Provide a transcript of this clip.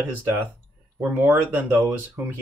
His death were more than those whom he